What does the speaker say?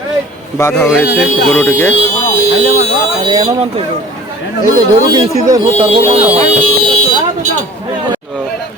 বাঁধা হয়েছে গরুটিকে। এই যে গরু কিনছি যে তারপর। তো।